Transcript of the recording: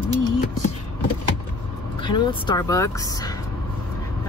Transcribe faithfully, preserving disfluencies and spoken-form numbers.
Eat. Kind of want Starbucks.